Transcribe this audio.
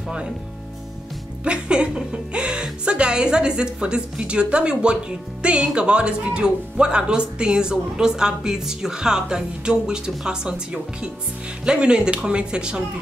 Fine. So guys, that is it for this video. Tell me what you think about this video. What are those things or those habits you have that you don't wish to pass on to your kids? Let me know in the comment section.